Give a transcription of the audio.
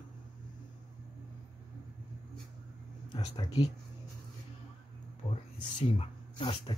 Hasta aquí, por encima, hasta